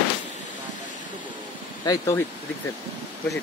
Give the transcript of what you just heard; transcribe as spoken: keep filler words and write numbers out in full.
এই তৌহিদ, এদিক ফেল। বসি।